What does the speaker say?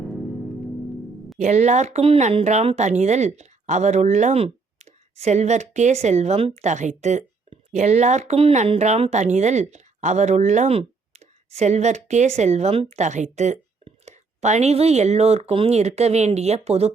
எல்லார்க்கும் நன்றாம் பணிதல் அவருள்ளம் செல்வர்க்கே செல்வம் தகைத்து. எல்லார்க்கும் நன்றாம் பணிதல் அவருள்ளம் செல்வர்க்கே செல்வம் தகைத்து. பணிவு எல்லோர்க்கும் இருக்க வேண்டிய பொது.